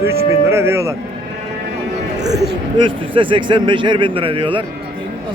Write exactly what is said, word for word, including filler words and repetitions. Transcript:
Üç bin lira diyorlar. Üst üste seksen beşer bin lira diyorlar.